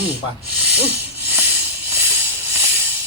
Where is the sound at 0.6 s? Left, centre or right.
Right.